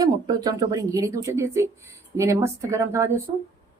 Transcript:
મોટો ચમચો ભરીને ઘી લીધું છે દેશી. ઘીને મસ્ત ગરમ થવા દેશું.